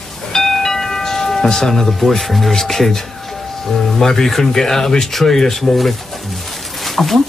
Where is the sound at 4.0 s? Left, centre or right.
Centre.